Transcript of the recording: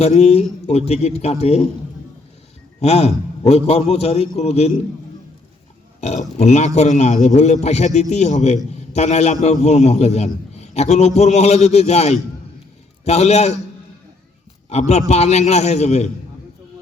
ওই টিকিট কাটে, হ্যাঁ, ওই কর্মচারী কোনোদিন না করে না যে বললে পয়সা দিতেই হবে, তা নাহলে আপনার উপর মহলে যান। এখন উপর মহলে যদি যাই তাহলে আপনার পা ন্যাংড়া হয়ে যাবে।